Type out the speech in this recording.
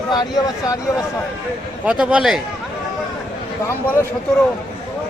আড়িয়া বাচ্চা, আড়িয়া বাচ্চা। কত বলে? দাম বলে 17।